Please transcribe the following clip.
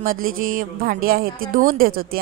मधली जी भांडी आहे ती धुवून देत होती.